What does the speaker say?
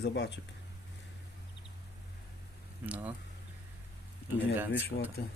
Zobaczy. No. Później jak wyszła, to.